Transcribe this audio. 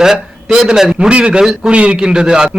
தேர்தல் முடிவுகள் கூறியிருக்கின்றது.